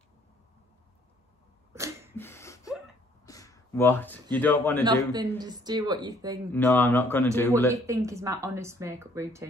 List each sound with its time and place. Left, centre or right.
1.7 s sneeze: centre
2.1 s gasp: centre
3.3 s a man's voice: centre
4.8 s speech: centre
6.5 s speech: centre
7.7 s speech: centre